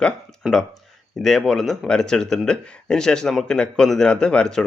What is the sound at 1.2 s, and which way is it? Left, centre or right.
Speech, centre.